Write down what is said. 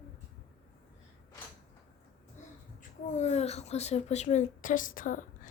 축구공을 갖고 왔어요. 보시면 텔스타.